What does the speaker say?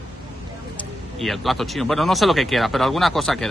Y el plato chino. Bueno, no sé lo que queda, pero alguna cosa queda.